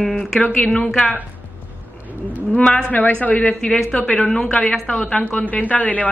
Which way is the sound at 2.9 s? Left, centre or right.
Left.